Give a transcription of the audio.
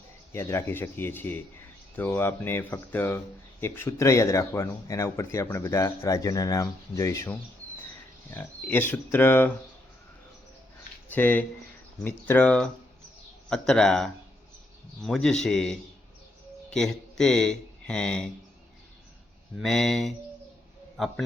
યાદ રાખી શકીએ છીએ. તો આપને ફક્ત એક સૂત્ર યાદ રાખવાનું, એના ઉપરથી આપણે બધા રાજ્યોના નામ જોઈશું. એ સૂત્ર છે, મિત્ર અતરા મુજસે કહેતે હૈ, મેં.